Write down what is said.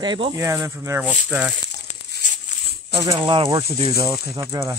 Stable? Yeah, and then from there we'll stack. I've got a lot of work to do though, because I've got to